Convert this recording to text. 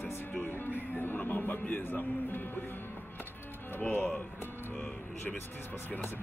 Ya site oyo bokomona makambo ya bien eza. D'abord, je m'excuse parce que na.